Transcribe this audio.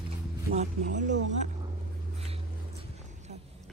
Mệt mỏi luôn á.